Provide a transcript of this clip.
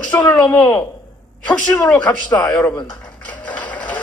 독선을 넘어 혁신으로 갑시다, 여러분.